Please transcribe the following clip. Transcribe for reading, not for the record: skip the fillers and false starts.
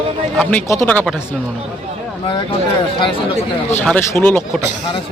আপনি কত টাকা পাঠাইছিলেন ওনাকে? আমার অ্যাকাউন্টে 16.5 লক্ষ টাকা। 16.5 লক্ষ টাকা।